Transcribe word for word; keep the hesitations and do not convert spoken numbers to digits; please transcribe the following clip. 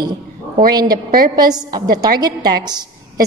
Wherein the purpose of the target text.